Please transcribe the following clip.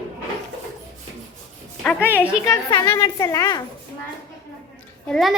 ಅಕ್ಕ, ಯಶಿಕಾಗ ಸ್ನಾನ ಮಾಡ್ಸಲ್ಲ ಎಲ್ಲ.